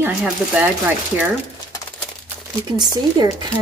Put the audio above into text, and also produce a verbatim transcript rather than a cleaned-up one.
I have the bag right here. You can see they're kind